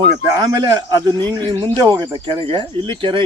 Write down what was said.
ಹೋಗುತ್ತೆ. ಆಮೇಲೆ ಅದು ಮುಂದೆ ಹೋಗುತ್ತೆ ಕೆರೆಗೆ. ಇಲ್ಲಿ ಕೆರೆ.